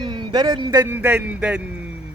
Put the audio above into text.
Den den den den.